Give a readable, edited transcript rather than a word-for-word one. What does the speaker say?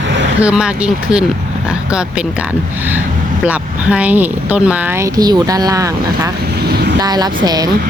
เพิ่มมากยิ่งขึ้นนะคะก็เป็นการ ปรับให้ต้นไม้ที่อยู่ด้านล่างนะคะ ได้รับแสง